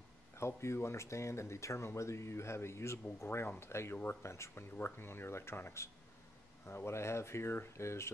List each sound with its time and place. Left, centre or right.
0.4 s speech: left